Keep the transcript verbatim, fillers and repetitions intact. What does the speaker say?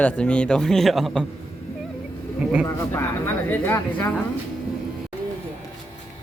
รัศมีตรงเดียว มากระป่ามันย่านไอ้ช่าง.